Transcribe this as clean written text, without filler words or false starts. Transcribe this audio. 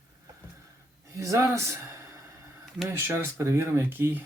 І зараз ми ще раз перевіримо, який.